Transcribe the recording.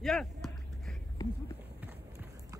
Yes.